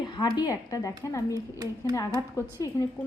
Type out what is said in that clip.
হাডি একটা দেখেন, আমি এখানে আঘাত করছি, এখানে কোনো